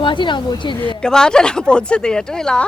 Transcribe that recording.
ဘာထက်တောင်ပိုချစ်သေးတယ်။ ကမ္ဘာထက်တောင်ပိုချစ်သေးတယ်တွေ့လား။